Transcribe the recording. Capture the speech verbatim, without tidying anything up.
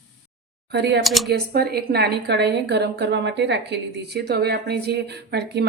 ફરી આપણે ગેસ પર એક નાની કઢાઈને ગરમ કરવા માટે રાખી લીધી છે. તો હવે આપણે જે વાટકીમાં